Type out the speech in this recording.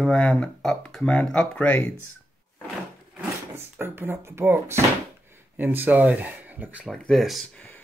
Command Upgrades. Let's open up the box. Inside looks like this.